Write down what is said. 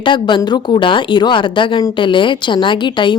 ಲೇಟಾಗಿ ಬಂದರೂ ಕೂಡ ಇರೋ ಅರ್ಧ ಗಂಟೆಲೆ ಚೆನ್ನಾಗಿ ಟೈಮ್.